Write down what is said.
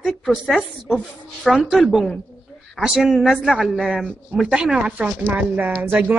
Process of frontal bone، عشان نازله على ملتحمه مع ال front، مع ال.